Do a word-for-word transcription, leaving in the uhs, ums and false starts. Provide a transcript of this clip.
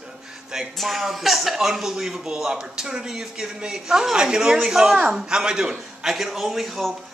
Thank Mom. This is an unbelievable opportunity you've given me. I can Oh, here's only hope. Mom. How am I doing? I can only hope.